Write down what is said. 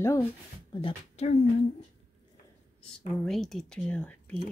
Hello, good afternoon. It's already 3 p.m.